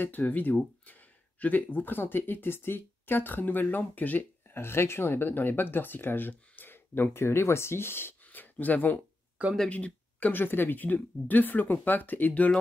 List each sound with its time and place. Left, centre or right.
0.0 s speech: left
4.6 s speech: left
8.2 s a sound: left
9.7 s speech: left
10.3 s speech: left